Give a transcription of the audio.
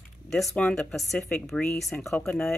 This one, the Pacific Breeze and Coconut.